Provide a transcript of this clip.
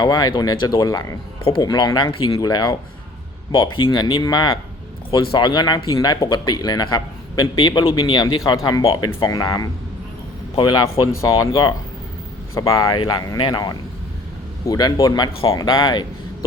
ว่าไอ้ตรงเนี้ยจะโดนหลัง เพราะผมลองนั่งพิงดูแล้ว เบาะพิงอ่ะนิ่มมาก คนซ้อนก็นั่งพิงได้ปกติเลยนะครับ เป็นปี๊บอลูมิเนียมที่เขาทำเบาะเป็นฟองน้ำ พอเวลาคนซ้อนก็ สบายหลังแน่นอน หูด้านบนมัดของได้